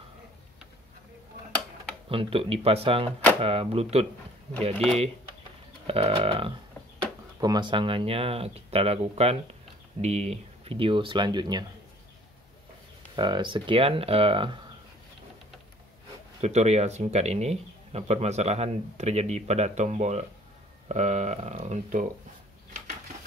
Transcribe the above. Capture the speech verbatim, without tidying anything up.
Untuk dipasang uh, Bluetooth. Jadi uh, pemasangannya kita lakukan di video selanjutnya. Uh, sekian uh, tutorial singkat ini. Permasalahan terjadi pada tombol uh, untuk.